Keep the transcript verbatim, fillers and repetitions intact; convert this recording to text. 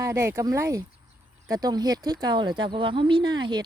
ได้กำไร ก็ต้องเฮ็ดคือเก่าแหละจ้ะเพราะว่าเรามีนาเฮ็ด